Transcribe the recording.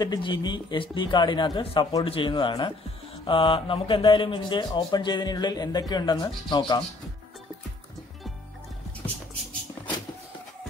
GB SD കാർഡിനകത്ത് support ചെയ്യുന്നതാണ്. നമുക്ക് എന്തായാലും ഇതിന്റെ ഓപ്പൺ ചെയ്തതിനുള്ളിൽ എന്തൊക്കെയുണ്ടെന്ന് നോക്കാം.